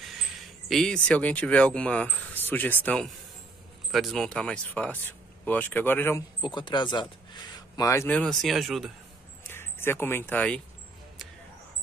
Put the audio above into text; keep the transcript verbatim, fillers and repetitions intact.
E se alguém tiver alguma sugestão para desmontar mais fácil, lógico que agora já é um pouco atrasado, mas mesmo assim ajuda. Se quiser comentar aí.